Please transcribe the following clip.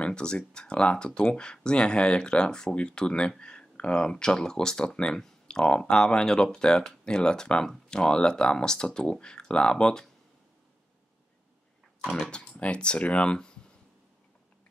Mint az itt látható. Az ilyen helyekre fogjuk tudni csatlakoztatni a állványadaptert, illetve a letámasztható lábat, amit egyszerűen